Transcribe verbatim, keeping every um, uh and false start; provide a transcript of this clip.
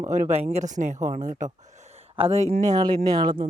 അവന് ഭയങ്കര സ്നേഹമാണ് കേട്ടോ. അത് ഇന്നയാൾ ഇന്നയാളെന്നൊന്നും.